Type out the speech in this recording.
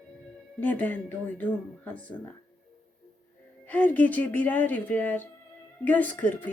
ne ben doydum hazına. Her gece birer birer göz kırpıyor.